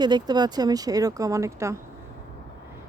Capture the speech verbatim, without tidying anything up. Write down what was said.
দেখতে পাচ্ছি আমি সেই রকম অনেকটা।